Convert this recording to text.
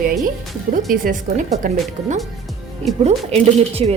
ఇప్పుడు తీసేసుకొని పక్కన పెట్టుకుందాం. ఇప్పుడు ఎండుమిర్చి.